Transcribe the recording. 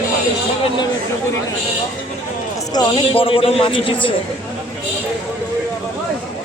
আজকে অনেক বড় বড় মাছ উঠেছে।